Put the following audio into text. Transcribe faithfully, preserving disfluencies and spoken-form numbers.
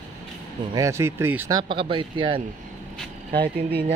Hmm, ayan si Tris, napakabait yan. Kahit hindi niya